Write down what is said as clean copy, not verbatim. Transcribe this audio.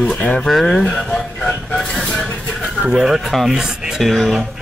Whoever comes to